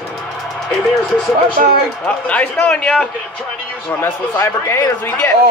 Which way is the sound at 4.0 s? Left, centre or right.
Left.